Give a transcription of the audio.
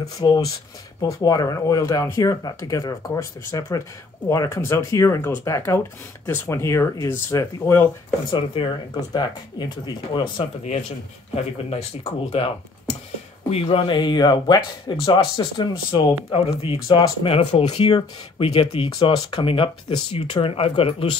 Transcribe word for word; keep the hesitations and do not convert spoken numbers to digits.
It flows both water and oil down here, not together, of course, they're separate. Water comes out here and goes back out. This one here is uh, the oil comes out of there and goes back into the oil sump in the engine, having been nicely cooled down. We run a uh, wet exhaust system, so out of the exhaust manifold here, we get the exhaust coming up this U-turn. I've got it loose.